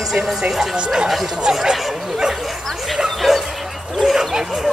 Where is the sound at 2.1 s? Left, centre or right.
Centre.